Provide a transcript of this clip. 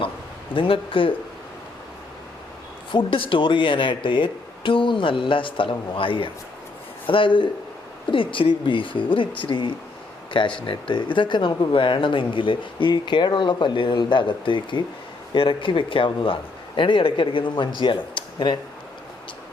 നിങ്ങൾക്ക് food store ചെയ്യാനായിട്ട് ഏറ്റവും നല്ല സ്ഥലം വായാണ്. അതായത് ഒരു ഇച്ചിരി ബീഫ്, ഒരു ഇച്ചിരി കാഷ്നട്ട്, ഇതൊക്കെ നമുക്ക് വേണമെങ്കിൽ ഈ കേടുള്ള പല്ലുകളുടെ അകത്തേക്ക് ഇറക്കി വെക്കാവുന്നതാണ്. ഇടയ്ക്കിടയ്ക്ക് ഒന്ന് മഞ്ചിയാലോ ഇങ്ങനെ.